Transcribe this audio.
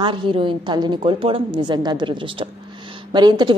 Heroine తల్లిని కోల్పోవడం నిజంగా దురదృష్టం. మరి ఇంతటి